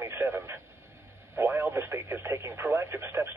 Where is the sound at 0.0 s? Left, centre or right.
Right.